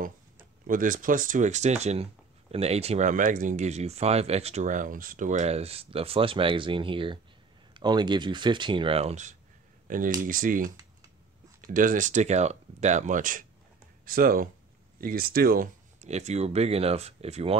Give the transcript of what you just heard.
With this +2 extension in the 18 round magazine gives you 5 extra rounds, whereas the flush magazine here only gives you 15 rounds. And as you can see, it doesn't stick out that much. So you can still, if you were big enough, if you want.